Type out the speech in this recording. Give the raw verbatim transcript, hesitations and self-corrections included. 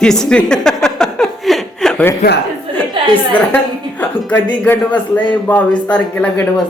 तिसरी होय का? तिसरा कधी गट बसलाय? बावीस तारखेला गट बसलाय.